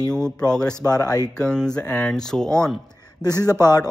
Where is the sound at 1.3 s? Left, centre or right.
Centre.